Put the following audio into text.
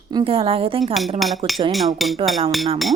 ఇంకా ఎలాగైతే ఇంకా అందరం అలా కూర్చొని నవ్వుకుంటూ అలా ఉన్నాము.